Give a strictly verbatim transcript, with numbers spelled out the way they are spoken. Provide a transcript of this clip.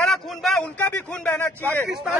खून बहा, उनका भी खून बहना चाहिए।